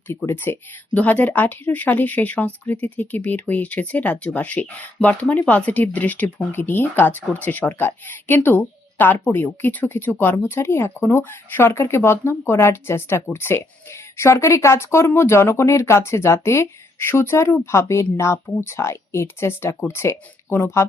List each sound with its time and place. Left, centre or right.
0.4 s speech: left